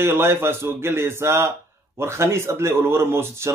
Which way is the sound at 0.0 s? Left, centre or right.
Right.